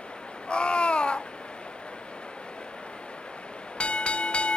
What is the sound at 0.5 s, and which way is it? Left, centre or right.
Babbling, left.